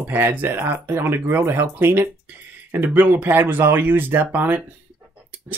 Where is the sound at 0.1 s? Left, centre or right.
Right.